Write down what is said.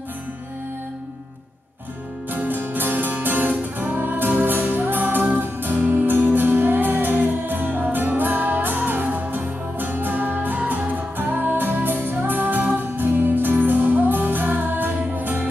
Them. I don't need a man. I don't need you to hold my hand.